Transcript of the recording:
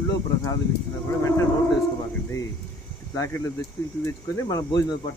ప్రసాదం ఇచ్చినా కూడా వెంటనే నోట్లో వేసుకోమాకండి. ప్యాకెట్లు తెచ్చుకుని ఇంటికి తెచ్చుకొని మనం భోజనం.